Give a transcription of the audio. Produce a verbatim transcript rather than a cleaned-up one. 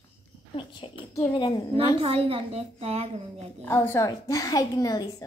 Make sure you give it a Not nice... horizontally, it's diagonally again. Oh, sorry, diagonally. So.